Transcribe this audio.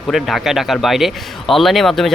করে ঢাকায়, ঢাকার বাইরে অনলাইনের মাধ্যমে।